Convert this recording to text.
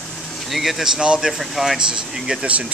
And you can get this in all different kinds. You can get this in